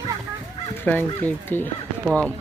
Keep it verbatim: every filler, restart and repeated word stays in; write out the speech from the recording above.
Frankie form.